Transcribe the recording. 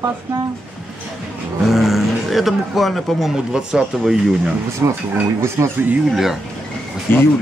Это буквально, по-моему, 20 июня. 18 июля. Июля.